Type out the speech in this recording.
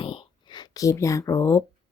คีบยางลบ